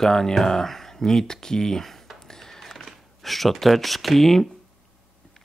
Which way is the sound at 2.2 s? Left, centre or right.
Centre.